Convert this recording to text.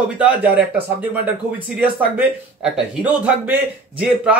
কবিতা যার একটা subject matter খুবই সিরিয়াস থাকবে, একটা হিরো থাকবে যে প্রায়।